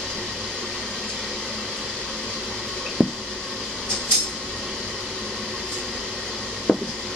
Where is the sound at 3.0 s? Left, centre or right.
Centre.